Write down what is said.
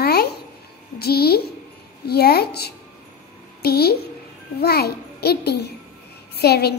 I G H T Y 80. 7.